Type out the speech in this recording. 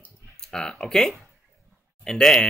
Okay. And then.